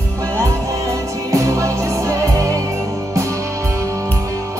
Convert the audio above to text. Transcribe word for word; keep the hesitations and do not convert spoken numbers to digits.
But I can't hear what you say.